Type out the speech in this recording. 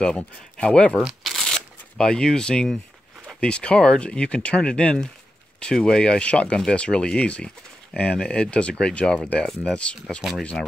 Of them. However, by using these cards, you can turn it in to a shotgun vest really easy, and it does a great job of that, and that's one reason I